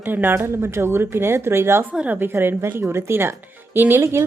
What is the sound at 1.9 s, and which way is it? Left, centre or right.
A woman's voice, right.